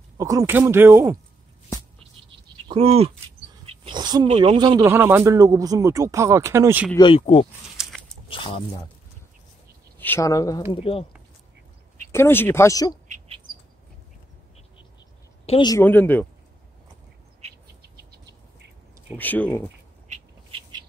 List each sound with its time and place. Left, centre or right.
0.2 s speech: centre
2.5 s a sound: right
3.6 s speech: centre
7.0 s speech: left
7.7 s a sound: centre
8.3 s speech: left
9.9 s speech: centre
12.1 s speech: centre
15.4 s speech: left
17.8 s bird: right
19.1 s speech: centre
20.1 s a sound: right